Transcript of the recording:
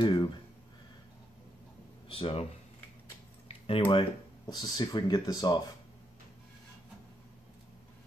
Tube. So anyway, let's just see if we can get this off.